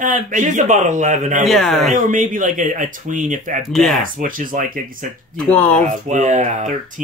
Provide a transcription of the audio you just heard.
She's about 11, I would say. Or maybe like a tween if at best, which is like you said, 12, 12, 13.